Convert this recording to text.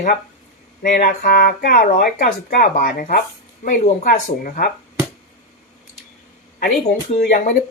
ครับ ในราคา 999 บาทนะครับ ไม่รวมค่าส่งนะครับ อันนี้ผมคือยังไม่ได้